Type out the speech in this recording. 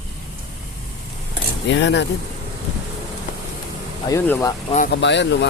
Ayan, tingnan natin. Ayun, mga kabayan,